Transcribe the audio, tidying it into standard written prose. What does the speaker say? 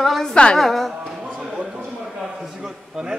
Stani.